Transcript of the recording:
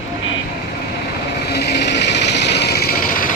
(no speech)